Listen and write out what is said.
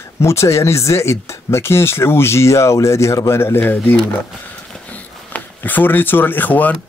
يعني زائد، ما كاينش العوجيه ولا هذه هربانه على هذه ولا. ال fourniture الاخوان.